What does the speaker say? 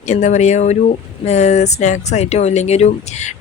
എന്താ പറയുക, ഒരു സ്നാക്സ് ആയിട്ടോ അല്ലെങ്കിൽ ഒരു